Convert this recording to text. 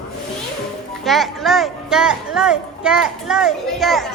แกะเลย แกะเลย แกะเลย แกะ